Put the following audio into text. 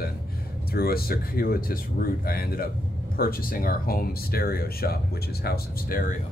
And through a circuitous route, I ended up purchasing our home stereo shop, which is House of Stereo.